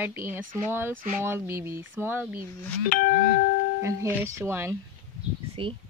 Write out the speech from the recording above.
Starting a small, small baby, small baby. And here's one. See?